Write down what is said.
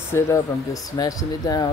Sit up, I'm just smashing it down.